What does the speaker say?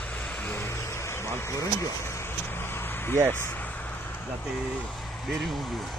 اهو مالپورن جو؟ يس. جتي ٻيريون هونديون.